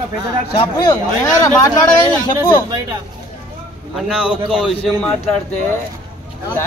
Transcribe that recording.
చెప్పు, ఏమైనా మాట్లాడవేంది చెప్పు. అన్న ఒక్క విషయం మాట్లాడితే.